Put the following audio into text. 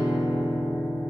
(no speech)